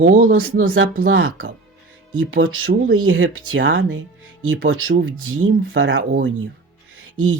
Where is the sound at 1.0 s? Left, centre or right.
Right.